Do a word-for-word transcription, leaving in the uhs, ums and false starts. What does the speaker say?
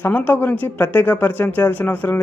సమంత గురించి ప్రత్యేక పరిచయం చేయాల్సిన అవసరం.